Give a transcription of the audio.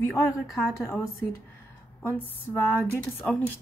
Wie eure Karte aussieht. Und zwar geht es auch nicht